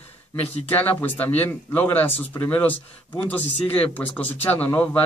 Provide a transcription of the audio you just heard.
mexicana, pues también logra sus primeros puntos y sigue pues cosechando, ¿no?